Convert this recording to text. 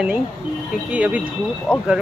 नहीं, क्योंकि अभी धूप और गर्मी।